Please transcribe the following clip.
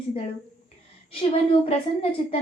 ಶಿವನು ಪ್ರಸನ್ನಚಿತ್ತನಾಗಿ.